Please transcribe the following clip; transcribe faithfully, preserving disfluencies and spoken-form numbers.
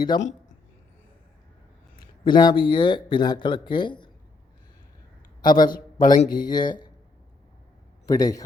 இடம் வினாவிய வினாக்களுக்கு அவர் வழங்கிய விடைகள்.